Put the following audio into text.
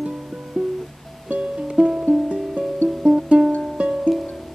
(no speech)